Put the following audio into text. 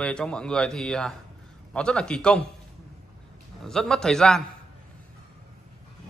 Về cho mọi người thì nó rất là kỳ công, rất mất thời gian.